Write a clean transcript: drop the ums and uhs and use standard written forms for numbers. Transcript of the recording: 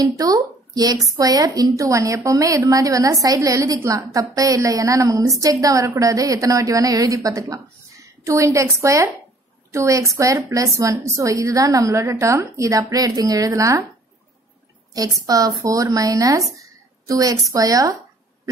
Into x square into 1. எப்பவுமே இது மாதிரி வந்தால் சைடில் எழுதிக்கலாம், தப்பே இல்லை. ஏன்னா நமக்கு மிஸ்டேக் தான் வரக்கூடாது. எத்தனை வாட்டி வேணால் எழுதி பார்த்துக்கலாம். 2 into x square 2x square plus 1. So இதுதான் நம்மளோட டேர்ம். இது அப்படியே எடுத்து இங்கே எழுதலாம். X power 4 minus 2x square.